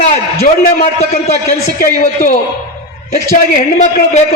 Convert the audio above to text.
ಜೋಡಣೆ ಮಾಡ್ತಕ್ಕಂಥ ಕೆಲಸಕ್ಕೆ ಇವತ್ತು ಹೆಚ್ಚಾಗಿ ಹೆಣ್ಮಕ್ಳು ಬೇಕು.